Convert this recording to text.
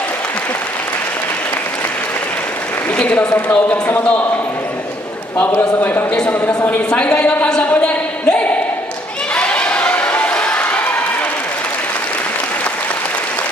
見てくださったお客様とパープルよさこい関係者の皆様に最大の感謝を込めて、礼。